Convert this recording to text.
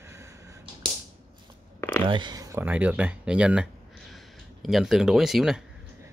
Đây, quả này được này, cái nhân này. Nhân tương đối xíu này.